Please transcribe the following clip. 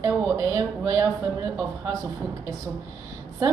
Ɛwɔ ɛyɛ Royal Family of Hearts of Oak ɛso. Saa.